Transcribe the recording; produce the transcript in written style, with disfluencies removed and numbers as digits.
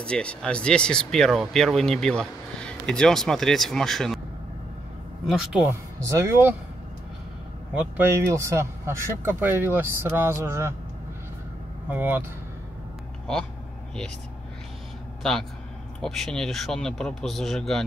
Здесь. А здесь из первого. Первый не било. Идем смотреть в машину. Ну что, завел. Вот появился. Ошибка появилась сразу же. Вот. О, есть. Так. Общий нерешенный пропуск зажигания.